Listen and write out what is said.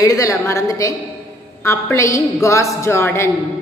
எழுதலை, மறந்துட்டேன். Applying Gauss Jordan.